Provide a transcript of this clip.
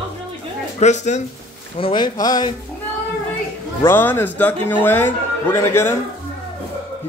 Kristen, want to wave? Hi. Ron is ducking away. We're going to get him.